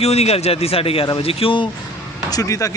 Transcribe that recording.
क्यों नहीं घर जाती 11:30 बजे? क्यों छुट्टी तक?